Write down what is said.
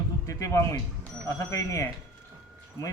दूध देते बा म्हैस, असं काही नाही आहे. म्हैस.